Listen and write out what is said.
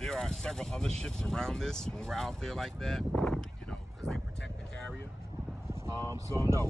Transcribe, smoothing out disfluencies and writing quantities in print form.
There are several other ships around this when we're out there like that, you know, because they protect the carrier. So no,